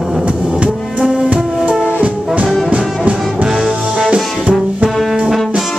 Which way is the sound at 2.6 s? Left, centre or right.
Right.